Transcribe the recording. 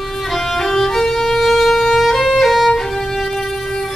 (no speech)